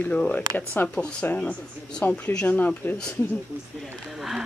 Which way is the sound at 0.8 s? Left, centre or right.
Left.